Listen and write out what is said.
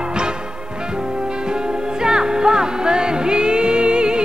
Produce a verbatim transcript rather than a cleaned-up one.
Top of the heap.